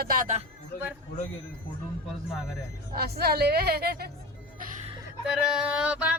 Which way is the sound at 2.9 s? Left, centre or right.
Right.